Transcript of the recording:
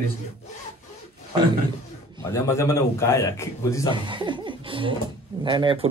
দিছিলোঁ। মাজে মাজে মানে উকাই ৰাখি, বুজিছা? নাই।